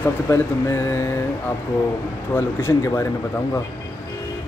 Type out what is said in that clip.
सबसे पहले तो मैं आपको थोड़ा लोकेशन के बारे में बताऊंगा।